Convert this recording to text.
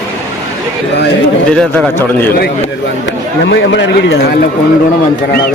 ഇതിലെത്ര കച്ചവടം ചെയ്യും? നമ്മൾ ഇറങ്ങിയിട്ടില്ല. നല്ല കൊണ്ടുപോണ മനുഷ്യനാണ്.